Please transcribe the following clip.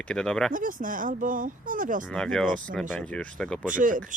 Kiedy dobra? Na wiosnę albo no na wiosnę. Na wiosnę będzie już z tego pożytek.